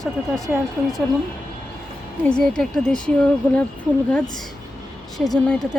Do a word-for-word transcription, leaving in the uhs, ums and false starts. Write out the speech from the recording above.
সাথে তা শেয়ার করি, চলুন। এই যে এটা একটা দেশীয় গোলাপ ফুল গাছ, সেজন্য এটাতে।